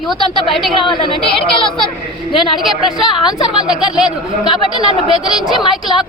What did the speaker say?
Youth అంతా బయటకు రావాలని అంటే ఏడికెళ్ళి వస్తారు? నేను అడిగే ప్రశ్న ఆన్సర్ వాళ్ళ దగ్గర లేదు. కాబట్టి నన్ను బెదిరించి మైక్.